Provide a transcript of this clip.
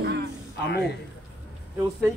Amor, eu sei.